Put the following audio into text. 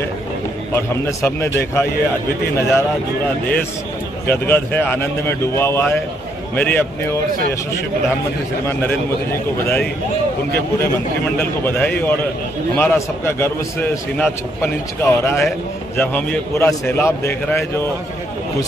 और हमने सबने देखा ये अद्वितीय नज़ारा, पूरा देश गदगद है, आनंद में डूबा हुआ है। मेरी अपनी ओर से यशस्वी प्रधानमंत्री श्रीमान नरेंद्र मोदी जी को बधाई, उनके पूरे मंत्रिमंडल को बधाई और हमारा सबका गर्व से सीना 56 इंच का हो रहा है जब हम ये पूरा सैलाब देख रहे हैं जो।